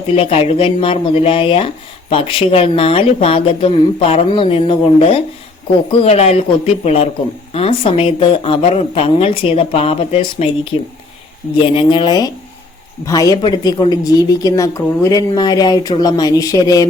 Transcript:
കഴുകന്മാർ മുതലായ പക്ഷികൾ നാലു ഭാഗത്തും പറന്നു നിന്നുകൊണ്ട് കൊക്കുകളാൽ കൊത്തിപ്പിളർക്കും. ആ സമയത്ത് അവർ തങ്ങൾ ചെയ്ത പാപത്തെ സ്മരിക്കും. ജനങ്ങളെ ഭയപ്പെടുത്തിക്കൊണ്ട് ജീവിക്കുന്ന ക്രൂരന്മാരായിട്ടുള്ള മനുഷ്യരെ.